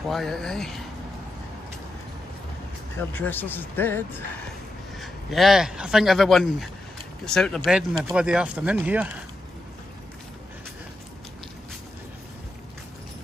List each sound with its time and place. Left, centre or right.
0.1 s speech: centre
3.1 s speech: centre